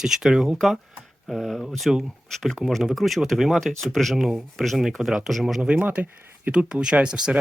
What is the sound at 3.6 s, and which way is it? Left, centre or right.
Speech, centre.